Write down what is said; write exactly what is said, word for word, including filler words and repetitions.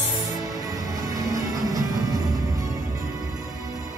(no speech)